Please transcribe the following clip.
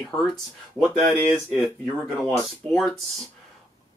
Hertz. What that is, if you were going to watch sports,